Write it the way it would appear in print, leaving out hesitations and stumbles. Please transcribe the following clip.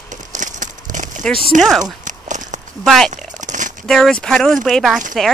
There's snow, but there was puddles way back there.